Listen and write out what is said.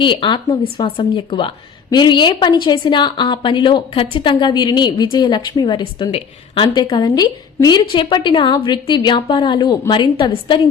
ఆత్మవిశ్వాసం ఎక్కువ. వీరు ఏ పని చేసినా ఆ పనిలో ఖచ్చితంగా వీరిని విజయలక్ష్మి వరిస్తుంది. అంతేకాదండి, వీరు చేపట్టిన వృత్తి వ్యాపారాలు మరింత.